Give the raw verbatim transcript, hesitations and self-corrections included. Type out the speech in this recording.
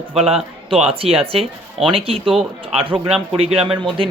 বালা তো আছেই আছে। অনেকেই তো আঠেরো গ্রাম কুড়ি গ্রামের মধ্যে।